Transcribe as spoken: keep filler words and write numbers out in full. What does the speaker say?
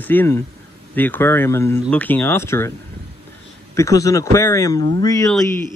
In the aquarium and looking after it. Because an aquarium really